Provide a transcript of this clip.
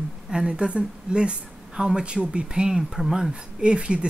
And it doesn't list how much you'll be paying per month if you